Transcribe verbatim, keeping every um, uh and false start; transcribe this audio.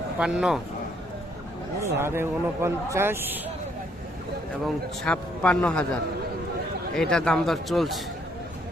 ছাপ্পান্ন, সাড়ে উনপঞ্চাশ এবং ছাপ্পান্ন হাজার, এইটা দাম দর চলছে।